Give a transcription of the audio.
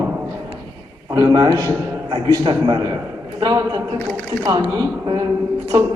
En hommage à Gustav Mahler. Wybrałem ten tytuł Tytani, co